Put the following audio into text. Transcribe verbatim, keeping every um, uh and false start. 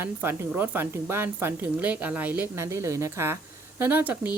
ฝันถึงรถฝันถึงบ้านฝันถึงเลขอะไรเลขนั้นได้เลยนะคะ และนอกจากนี้